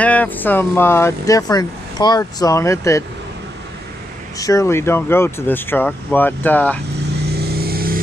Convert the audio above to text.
Have some different parts on it that surely don't go to this truck, but.